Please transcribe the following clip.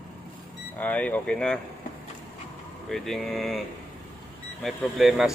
Ay okay na. Pwedeng may problema.